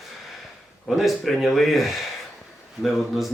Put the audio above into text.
Вони сприйняли неоднозначно.